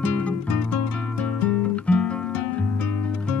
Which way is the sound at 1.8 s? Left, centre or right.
Left.